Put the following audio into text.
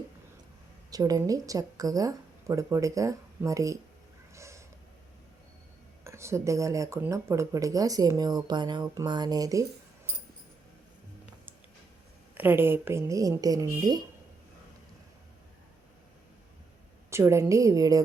చూడండి, చక్కగా పొడి పొడిగా, మరి శుద్ధిగా లేకుండా పొడి పొడిగా సేమియా ఉప్మా అనేది రెడీ అయిపోయింది. ఇంతేనండి. చూడండి, ఈ వీడియో.